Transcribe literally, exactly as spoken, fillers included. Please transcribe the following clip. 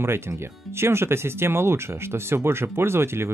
Рейтинге. Чем же эта система лучше, что все больше пользователей?